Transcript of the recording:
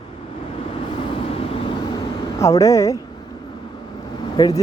അവിടെ എഴുതി.